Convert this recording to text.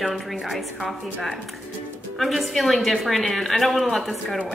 Don't drink iced coffee, but I'm just feeling different and I don't want to let this go to